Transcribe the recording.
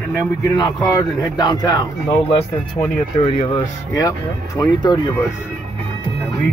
And then we get in our cars and head downtown. No less than 20 or 30 of us. Yep, 20, 30 of us. And we